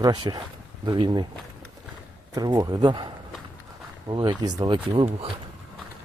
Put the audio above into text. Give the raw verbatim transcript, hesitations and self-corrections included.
Краще до війни. Тривоги, да? Були якісь далекі вибухи.